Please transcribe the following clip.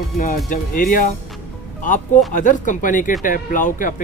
जब एरिया आपको other company के प्लाव के।